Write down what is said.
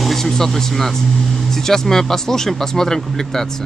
818. Сейчас мы ее послушаем, посмотрим комплектацию.